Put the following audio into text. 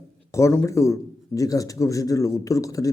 খ নম্বরে যে কাজটি করবে সেটি হলো উত্তর কথাটি।